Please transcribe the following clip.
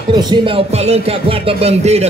Aproxima o palanque, aguarda a bandeira.